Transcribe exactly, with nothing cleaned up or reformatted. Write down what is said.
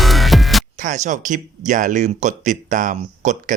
ถ้าชอบคลิปอย่าลืมกดติดตามกดกระ